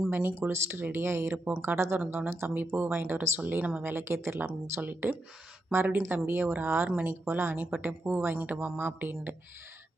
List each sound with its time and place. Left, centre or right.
0.1 s speech: right
2.5 s speech: right
3.9 s speech: right
4.8 s speech: right